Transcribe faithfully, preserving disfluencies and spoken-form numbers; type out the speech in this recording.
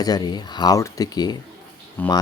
বাজারে হাওর থেকে।